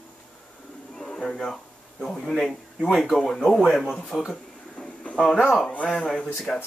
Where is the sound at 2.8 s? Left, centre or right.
Centre.